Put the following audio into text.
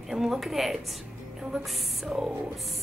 And look at it. It looks so,